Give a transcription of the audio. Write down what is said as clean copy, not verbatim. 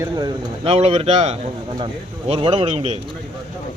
நான் உள்ள போயிட்டா ஒரு படம் எடுக்க முடியாது.